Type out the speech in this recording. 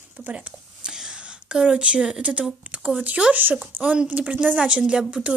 По порядку. Короче, вот это вот такой вот ёршик, он не предназначен для бутылочек.